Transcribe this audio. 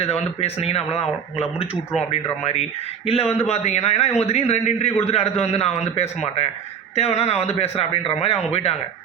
இதை வந்து பேசுனீங்கன்னா அவ்வளோதான், உங்களை முடிச்சு விட்ருவோம் அப்படின்ற மாதிரி. இல்லை வந்து பார்த்தீங்கன்னா, ஏன்னா இவங்க திடீர்னு ரெண்டு இன்டர்வியூ கொடுத்துட்டு அடுத்து வந்து நான் வந்து பேச மாட்டேன், தேவைன்னா நான் வந்து பேசுகிறேன் அப்படின்ற மாதிரி அவங்க போயிட்டாங்க.